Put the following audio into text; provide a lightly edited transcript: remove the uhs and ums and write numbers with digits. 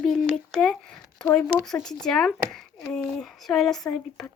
Birlikte Toy Box açacağım. Şöyle sarı bir paket.